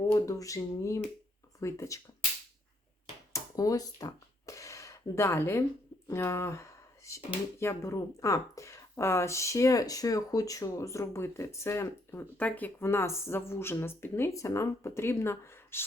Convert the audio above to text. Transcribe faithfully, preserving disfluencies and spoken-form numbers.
Довжині виточка. Ось так. Далі я беру, а, ще що я хочу зробити, це так як в нас завужена спідниця, нам потрібна.